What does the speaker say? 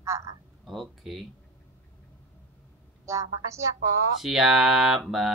Oke. Ya, makasih ya, Ko. Siap, Mbak.